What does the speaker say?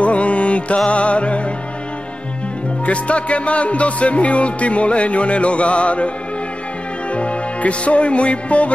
Contar que está quemándose mi último leño en el hogar, que soy muy pobre.